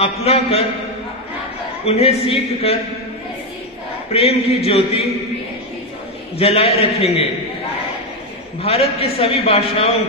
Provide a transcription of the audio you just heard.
अपना कर उन्हें सीख कर प्रेम की ज्योति जलाए रखेंगे। भारत की सभी भाषाओं।